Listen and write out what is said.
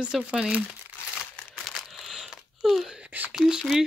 It's so funny. Oh, excuse me.